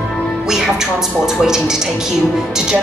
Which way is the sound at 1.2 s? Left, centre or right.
Centre.